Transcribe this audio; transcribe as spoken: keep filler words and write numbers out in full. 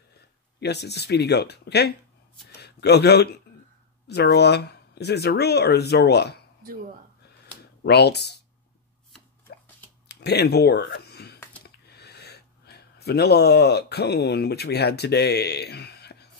Yes, it's a speedy goat, okay? Go Goat, Zorua. Is it Zorua or Zorua? Zorua. Ralts. Panpour. Vanilla Cone, which we had today.